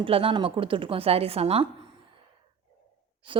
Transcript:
தான் நம்ம கொடுத்துட்ருக்கோம் சாரீஸ் எல்லாம். ஸோ.